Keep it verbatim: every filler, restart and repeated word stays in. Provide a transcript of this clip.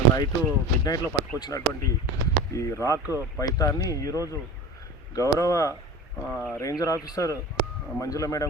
Night mid నైట్లో పట్టుకొచ్చినటువంటి ఈ rock పైథాన్ని ఈరోజు గౌరవ ఆ, రేంజర్ ఆఫీసర్ మంజుల మేడం.